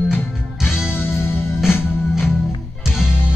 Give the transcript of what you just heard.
(no speech)